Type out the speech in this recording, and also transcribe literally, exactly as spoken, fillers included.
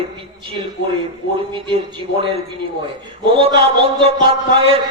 পিচ্ছিল করে কর্মীদের জীবনের বিনিময়ে মমতা বন্দ্যোপাধ্যায়ের।